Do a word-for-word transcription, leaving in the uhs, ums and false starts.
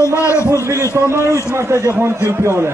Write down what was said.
Umarov O'zbekistondan uch marta jahon chempioni.